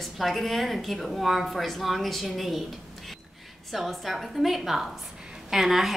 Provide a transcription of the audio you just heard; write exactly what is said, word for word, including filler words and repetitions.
Just plug it in and keep it warm for as long as you need. So we'll start with the meatballs. And I have